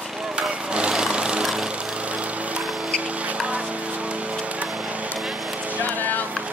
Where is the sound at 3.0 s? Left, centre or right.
Right.